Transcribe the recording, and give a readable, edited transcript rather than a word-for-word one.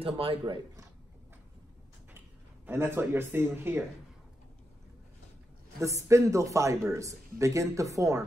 To migrate. And that's what you're seeing here. The spindle fibers begin to form.